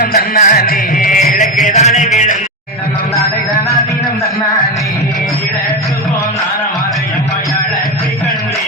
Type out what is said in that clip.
தன்னானே. கிழக்கேதானே விழுந்து தன்னானே. கிழக்கு போனாரமாக எம்மையாளக்கு கண்டே.